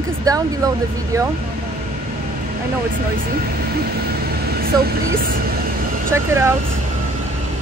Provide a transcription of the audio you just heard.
Is down below the video. I know it's noisy. So please check it out.